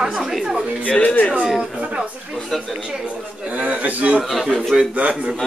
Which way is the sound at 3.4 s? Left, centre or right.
Right.